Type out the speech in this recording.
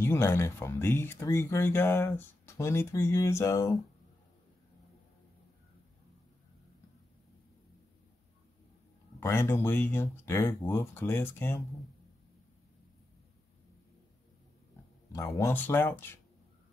You learning from these three great guys, 23 years old? Brandon Williams, Derek Wolfe, Calais Campbell. Not one slouch.